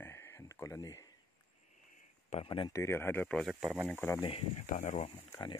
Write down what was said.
Colony permanent Tuirial Hydel Project permanent colony atana ruahman kha a ni.